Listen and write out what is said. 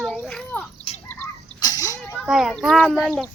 કયા ઘા માંડે.